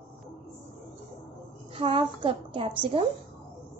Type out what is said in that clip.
Half cup capsicum.